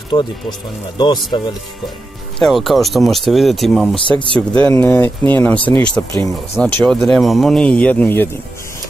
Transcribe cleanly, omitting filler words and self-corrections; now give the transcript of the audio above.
Todi, pošto on ima dosta veliki koren. Evo, kao što možete vidjeti, imamo sekciju gde nije nam se ništa primilo. Znači ovdje nemamo ni jednu jedinu.